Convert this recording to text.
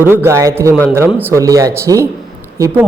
ஒரு காயத்ரி மந்திரம் சொல்லியாச்சு. இப்போ